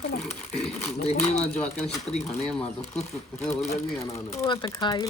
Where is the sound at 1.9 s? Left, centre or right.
Centre.